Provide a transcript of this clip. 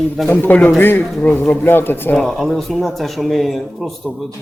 Там польові розробляти це. Да, але основне це, що ми просто.